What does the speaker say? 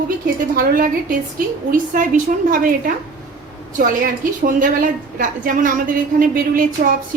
খুবই খেতে ভালো লাগে, টেস্টি। উড়িষ্যায় ভীষণভাবে এটা চলে আর কি। সন্ধ্যাবেলা যেমন আমাদের এখানে বেরুলে চপ,